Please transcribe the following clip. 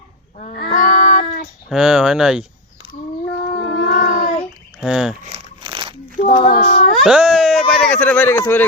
8। হ্যাঁ, হয় নাই। 9। হ্যাঁ। 10। এই বাইরে গেছে রে, বাইরে গেছে, বাইরে।